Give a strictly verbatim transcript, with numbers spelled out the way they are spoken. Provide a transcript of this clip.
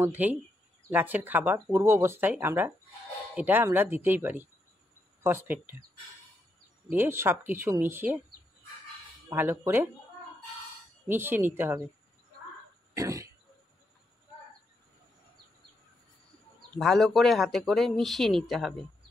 মধ্যেই গাছের খাবার পূর্ব অবস্থায় আমরা এটা আমরা দিতেই পারি ফসফেটটা দিয়ে সব কিছু মিশিয়ে ভালো করে মিশিয়ে নিতে হবে। ভালো করে হাতে করে মিশিয়ে নিতে হবে।